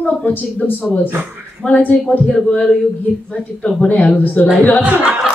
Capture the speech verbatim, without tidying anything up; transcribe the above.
पक्ष एकदम सबल छ। मलाई चाहिँ कतिखेर गएर यो गीतमा टिकटक बनाइहालौँ जस्तो लागिरहेको छ।